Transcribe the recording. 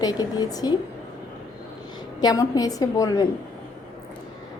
রেখে দিয়েছি। কেমন হয়েছে বলবেন।